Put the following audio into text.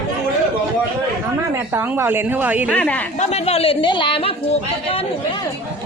เอามาแม่ตองเบาเล่นเขาเบาอีหลี มาแม่ บ่แม่นเว้าเล่นเด้อล่ะมาผูกตะก้อนนี่แม่